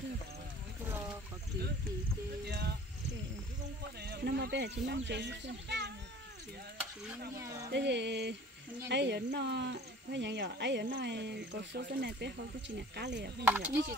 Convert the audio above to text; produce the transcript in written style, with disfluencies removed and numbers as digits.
Nó mà bây giờ chỉ năm chế thế thì ai ở nó phải nhận giờ ai ở nó có số cái này bé không có chỉ là cá liền phải nhận.